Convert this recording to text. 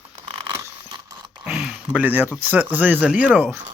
Блін, я тут все заізолірував.